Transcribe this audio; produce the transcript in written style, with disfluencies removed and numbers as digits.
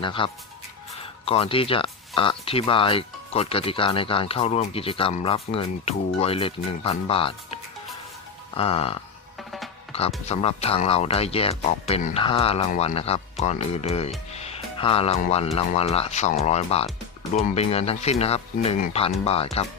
นะครับ ก่อนที่จะอธิบายกฎกติกาในการเข้าร่วมกิจกรรมรับเงิน True Wallet 1,000 บาท ครับสำหรับทางเราได้แยกออกเป็น 5 รางวัลนะครับ ก่อนอื่นเลย 5 รางวัล รางวัลละ 200 บาท รวมเป็นเงินทั้งสิ้นนะครับ 1,000 บาทครับ